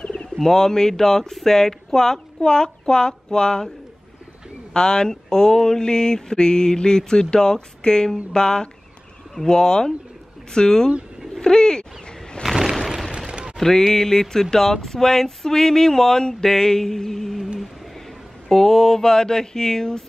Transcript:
Mommy duck said quack, quack, quack, quack. And only three little ducks came back. 1, 2, 3. Three little ducks went swimming one day over the hills.